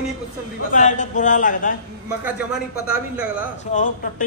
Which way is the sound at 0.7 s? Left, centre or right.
Left.